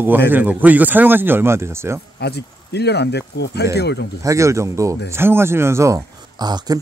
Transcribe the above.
하시는 거고. 그리고 이거 사용하신 지 얼마나 되셨어요? 아직 1년 안 됐고 8개월 정도. 8개월 정도. 네. 사용하시면서 아,